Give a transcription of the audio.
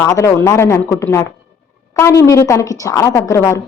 బాధలో ఉన్నారని అనుకుంటున్నాడు. కానీ మీరు తనకి చాలా దగ్గరవారు.